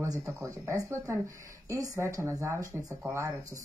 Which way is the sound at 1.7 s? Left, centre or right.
Right.